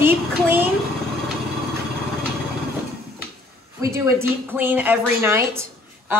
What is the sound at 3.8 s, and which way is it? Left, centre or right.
Speech, centre.